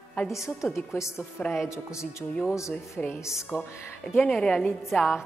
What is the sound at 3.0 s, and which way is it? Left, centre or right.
Speech, centre.